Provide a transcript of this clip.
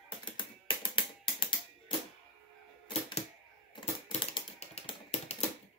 (no speech)